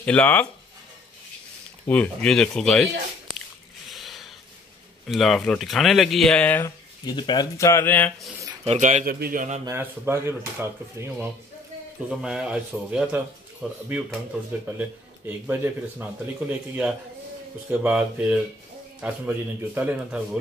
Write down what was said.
इलाफ, ये देखो गाइस, इलाफ रोटी खाने लगी है। ये दोपहर की खा रहे हैं। और गाइस अभी जो है ना मैं सुबह की रोटी खा के फ्री हुआ हूँ, क्योंकि मैं आज सो गया था और अभी उठा हूँ थोड़ी देर पहले 1 बजे। फिर स्नातली को लेके गया, उसके बाद फिर आसम जी ने जूता लेना था वो।